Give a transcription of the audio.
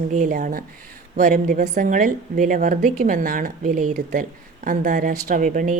ആശങ്കയിലാണ്. വരും ദിവസങ്ങളിൽ വില വർധിക്കുമെന്നാണ് വിലയിരുത്തൽ. അന്താരാഷ്ട്ര വിപണിയിലെ.